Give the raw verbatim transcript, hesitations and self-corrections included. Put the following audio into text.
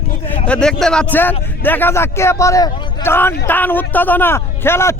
দেখতে পাচ্ছেন, দেখা যাক কে পারে। টান টান উত্তেজনা খেলা।